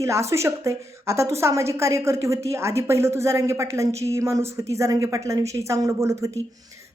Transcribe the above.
असू शकतंय. आता तू सामाजिक कार्यकर्ती होती, आधी पहिलं तू जरांगे पाटलांची माणूस होती, जरांगे पाटलांविषयी चांगलं बोलत होती.